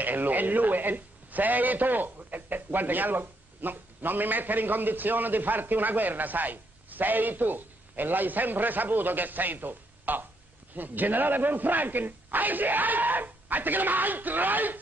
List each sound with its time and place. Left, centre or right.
0.0 s a man's voice: right